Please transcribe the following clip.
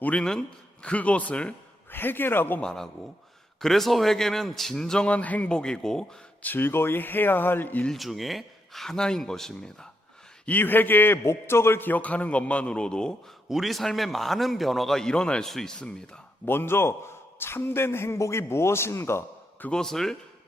우리는 그것을 회개라고 말하고, 그래서 회개는 진정한 행복이고 즐거이 해야 할 일 중에 하나인 것입니다. 이 회개의 목적을 기억하는 것만으로도 우리 삶에 많은 변화가 일어날 수 있습니다. 먼저 참된 행복이 무엇인가, 그것을